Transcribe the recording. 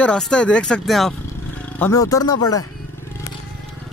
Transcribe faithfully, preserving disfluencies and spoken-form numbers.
रास्ता है, देख सकते हैं आप, हमें उतरना पड़ा है।